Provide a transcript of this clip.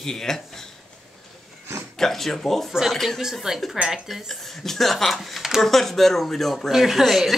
Yeah. Gotcha, bullfrog. So do you think we should, like, practice? Nah, we're much better when we don't practice. You're right.